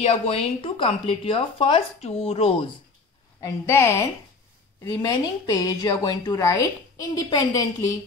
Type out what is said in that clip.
You are going to complete your first two rows and then remaining page you are going to write independently.